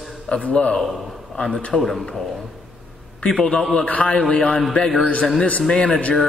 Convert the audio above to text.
of low on the totem pole. People don't look highly on beggars, and this manager